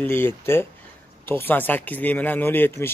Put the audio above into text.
57 98 bilan 070.